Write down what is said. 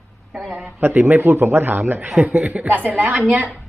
ใช่ไหมคะ ป้าติ๋มไม่พูดผมก็ถามแหละ แต่เสร็จแล้วอันเนี้ย